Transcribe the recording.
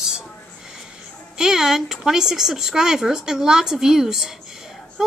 And 26 subscribers and lots of views.